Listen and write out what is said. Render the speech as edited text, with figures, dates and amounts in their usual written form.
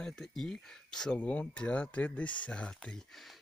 І Псалом 50.